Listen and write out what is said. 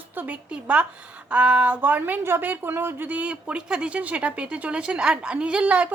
ব্যক্তি বা গভর্নমেন্ট জবের কোনো যদি পরীক্ষা দিচ্ছেন সেটা পেতে চলেছেন। আর নিজের লাইফে।